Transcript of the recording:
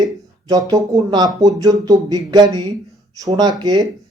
যতক্ষণ না পর্যন্ত বিজ্ঞানী সোনাকে।